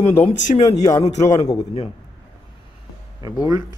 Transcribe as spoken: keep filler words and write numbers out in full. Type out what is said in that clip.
넘치면 이 안으로 들어가는 거거든요. 물.